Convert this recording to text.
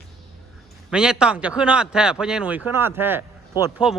แม่ใหญ่ต้องจะขึ้นนอนแท้พ่อใหญ่หนุ่ยขึ้นนอนแท้โพดพ่อ.